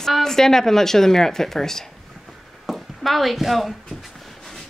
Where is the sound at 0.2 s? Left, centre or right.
Centre.